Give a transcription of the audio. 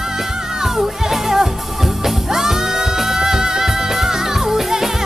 Oh yeah. Oh yeah.